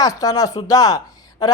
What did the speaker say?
असताना सुद्धा.